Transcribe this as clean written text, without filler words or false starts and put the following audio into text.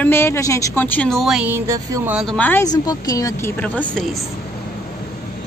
Vermelho, a gente continua ainda filmando mais um pouquinho aqui pra vocês.